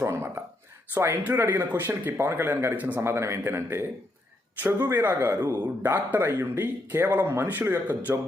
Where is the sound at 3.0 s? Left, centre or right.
Right.